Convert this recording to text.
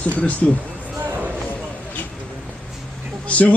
Христу. Сьогодні.